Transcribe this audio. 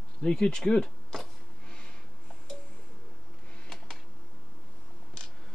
Leakage good.